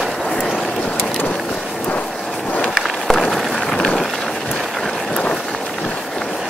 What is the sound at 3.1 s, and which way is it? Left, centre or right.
Run, centre.